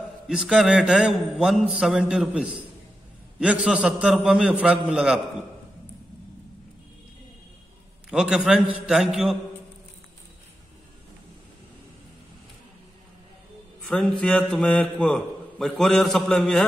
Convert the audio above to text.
इसका रेट है 170 रुपीज, 170 रुपये में ये फ्रॉक मिलेगा आपको। Okay friends, thank you. Friends, ये तुम्हें कोरियर सप्लाई भी है।